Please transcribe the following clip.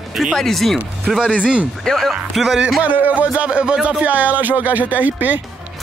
Free Firezinho. Free Firezinho? Free Fire. Mano, eu vou desafiar ela a jogar GTRP.